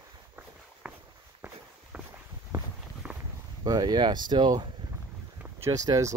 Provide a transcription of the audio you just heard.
But yeah, still just as